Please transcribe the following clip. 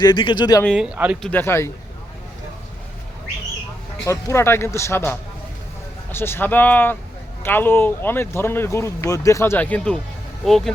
এদিকে যদি আমি আরেকটু দেখাই, ওর পুরাটাই কিন্তু সাদা। আসলে সাদা কালো অনেক ধরনের গরু দেখা যায়, কিন্তু ও কিন্তু।